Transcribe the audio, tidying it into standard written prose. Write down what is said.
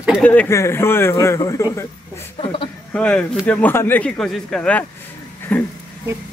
ये देखे, ओए ओए ओए ओए, मुझे मारने की कोशिश कर रहा है।